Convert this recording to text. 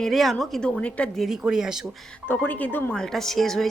মেরে আনো, কিন্তু অনেকটা দেরি করে আসো, তখনই কিন্তু মালটা শেষ হয়ে।